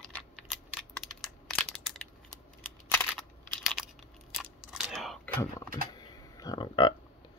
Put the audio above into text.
Oh, come on. I don't got.